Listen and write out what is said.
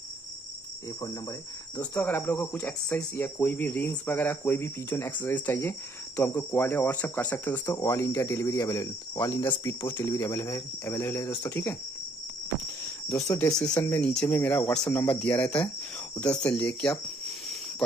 ये phone number है दोस्तों। अगर आप लोगों को कुछ एक्सरसाइज या कोई भी रिंग्स वगैरह कोई भी पिजन एक्सरसाइज चाहिए तो हमको कॉल या व्हाट्सअप कर सकते हो दोस्तों। All India delivery available, all India speed post delivery available है दोस्तों, ठीक है दोस्तों। डिस्क्रिप्शन में नीचे में मेरा व्हाट्सअप नंबर दिया रहता है, उधर से लेके आप।